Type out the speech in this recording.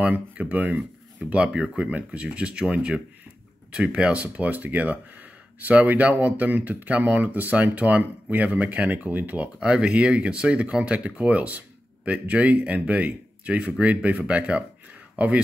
Kaboom, you'll blow up your equipment because you've just joined your two power supplies together. So we don't want them to come on at the same time. We have a mechanical interlock. Over here, you can see the contactor coils, G and B. G for grid, B for backup. Obviously,